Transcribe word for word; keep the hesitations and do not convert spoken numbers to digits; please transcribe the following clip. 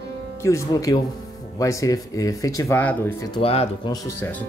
que o desbloqueio vai ser efetivado, efetuado com sucesso.